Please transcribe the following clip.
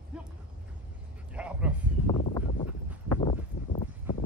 Ja, braaf.